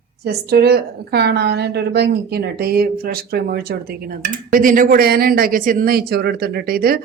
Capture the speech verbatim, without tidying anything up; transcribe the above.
Just ഒരു കാണാനായിട്ടൊരു ഭംഗിക്കാണ് കേട്ടോ ഈ ഫ്രഷ് ക്രീം ഒഴിച്ചു കൊടുത്തിരിക്കുന്നത്. ഇതിന്റെ കൂടെ ഞാൻ ഉണ്ടാക്കി വെച്ചിരുന്ന നെയ്ച്ചോറ് എടുത്തിട്ടുണ്ട്. ഇത്.